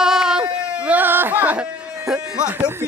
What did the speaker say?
Mano, eu fiz.